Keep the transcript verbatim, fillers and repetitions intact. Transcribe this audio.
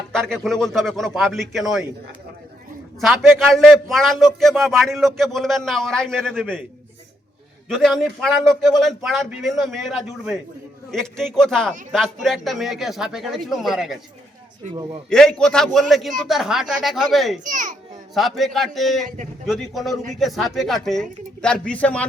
ডাক্তারকে খুলে বলতে হবে, কোনো পাবলিককে নয়। সাপে কাটলে পাড়ার লোককে বা বাড়ির লোককে বলবেন না, ওরাই মেরে দেবে। যদি আপনি পাড়ার লোককে বলেন, পাড়ার বিভিন্ন মেয়েরা জুড়বে। একটাই কথা, দাসপুরে একটা মেয়েকে সাপে কেটেছিল, মারা গেছে। এই কথা বললে কিন্তু তার হার্ট অ্যাটাক হবে। সাপে কাটে, যদি কোনো রুগীকে সাপে কাটে, তার বিষে মানুষ।